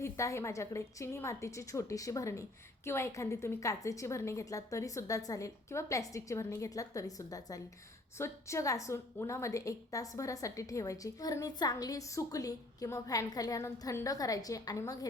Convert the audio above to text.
इथं आहे माझ्याकडे चिनी मातीची छोटीशी भरणी किंवा एखादी तुम्ही काचेची भरणी घेतलात तरीसुद्धा चालेल किंवा प्लॅस्टिकची भरणी घेतलात तरीसुद्धा चालेल. स्वच्छ घासून उन्हामध्ये एक तासभरासाठी ठेवायची. भरणी चांगली सुकली की मग फॅनखाली आणून थंड करायची आणि मग हे.